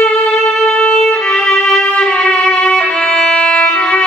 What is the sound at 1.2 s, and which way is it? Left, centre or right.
Violin, centre.